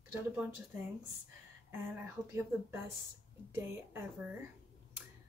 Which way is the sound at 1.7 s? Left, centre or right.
Centre.